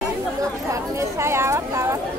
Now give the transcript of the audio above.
लोग हमेशा आवत आवत।